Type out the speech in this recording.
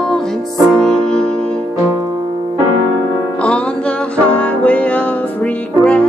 Rolling sea, on the highway of regret.